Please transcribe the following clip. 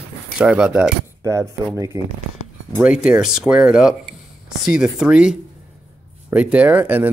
Sorry about that bad filmmaking. Right there, square it up. See the 3 right there, and then